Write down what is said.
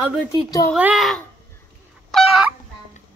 אבא, תתעורר!